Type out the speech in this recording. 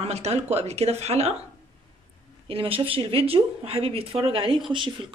عملتها لكم قبل كده في حلقة، اللي ما شافش الفيديو وحابب يتفرج عليه يخش في.